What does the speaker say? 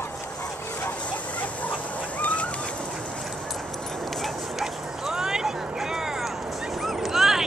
Good girl. Good.